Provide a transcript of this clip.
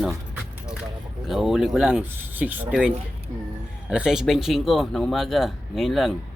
No. Kahuli ko lang, 6:20. Alas 6:25 ng umaga. Ngayon lang.